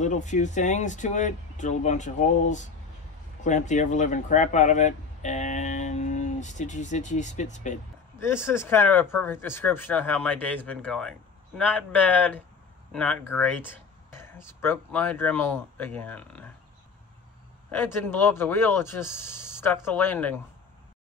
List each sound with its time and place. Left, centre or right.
0.0 s speech: left
8.5 s speech: centre
17.6 s speech: centre